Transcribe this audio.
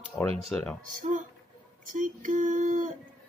Orange 色了。是吗？这个。